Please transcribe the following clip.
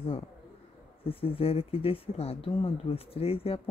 Ó. Vocês fizeram aqui desse lado, uma, duas, três e a